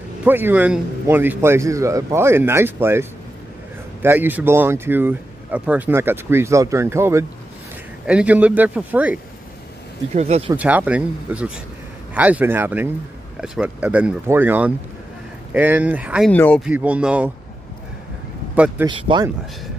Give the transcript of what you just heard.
Put you in one of these places, probably a nice place, that used to belong to a person that got squeezed out during COVID, and you can live there for free. Because that's what's happening. That's what has been happening. That's what I've been reporting on. And I know people know, but they're spineless.